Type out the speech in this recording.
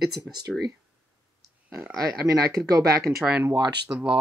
It's a mystery. I mean, I could go back and try and watch the VOD.